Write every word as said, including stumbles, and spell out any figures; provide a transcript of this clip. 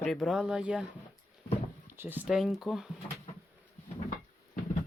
Прибрала я чистенько.